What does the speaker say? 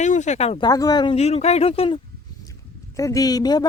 એવું છે કે આપણે ભાગવાળું જીરું કાઢ્યું હતું ને, તેથી બે.